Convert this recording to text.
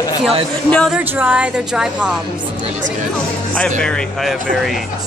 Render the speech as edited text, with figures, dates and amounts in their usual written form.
Feel, no, they're dry. They're dry palms. I'm really scared. I have very.